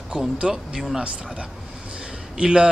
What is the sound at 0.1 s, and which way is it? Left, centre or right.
Speech, right.